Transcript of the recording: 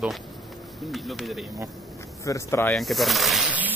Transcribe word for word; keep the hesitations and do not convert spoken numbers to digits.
Quindi lo vedremo. First try anche per noi.